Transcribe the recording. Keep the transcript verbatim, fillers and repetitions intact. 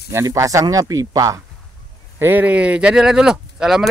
Yang dipasangnya pipa. Here, jadilah dulu. Assalamualaikum.